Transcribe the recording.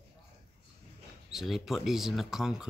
So they put these in the concrete.